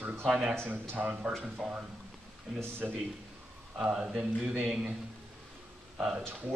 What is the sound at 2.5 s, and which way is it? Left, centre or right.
Speech, right.